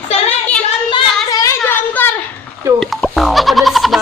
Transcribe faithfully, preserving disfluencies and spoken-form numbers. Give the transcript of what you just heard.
Sele jontor, sele jontor. Tuh, pedes banget.